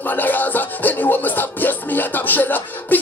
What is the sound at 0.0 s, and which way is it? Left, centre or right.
Music, left.